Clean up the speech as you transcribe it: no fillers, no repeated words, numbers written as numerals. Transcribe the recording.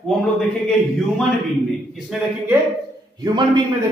वो हम लोग देखेंगे ह्यूमन बीइंग में। किसमें देखेंगे? ह्यूमन बीइंग में।